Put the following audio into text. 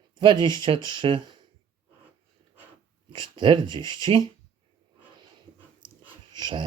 23, 46.